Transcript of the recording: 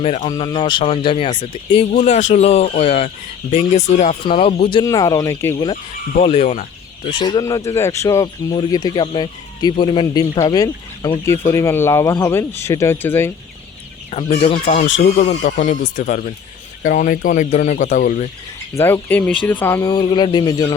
অন্যান্য সরঞ্জামই আছে। তো এইগুলো আসলে ভেঙ্গে চুরে আপনারাও বুঝেন না, আর অনেকে এগুলো বলেও না। তো সেই জন্য হচ্ছে যে 100 মুরগি থেকে আপনি কী পরিমাণ ডিম পাবেন এবং কী পরিমাণ লাভবান হবেন সেটা হচ্ছে যে আপনি যখন পালন শুরু করবেন তখনই বুঝতে পারবেন, কারণ অনেকে অনেক ধরনের কথা বলবে। যাই হোক, এই মিশরি ফার্মি মুরগিগুলো ডিমের জন্য।